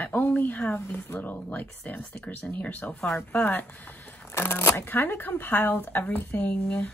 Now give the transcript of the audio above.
I only have these little like stamp stickers in here so far, but I kind of compiled everything.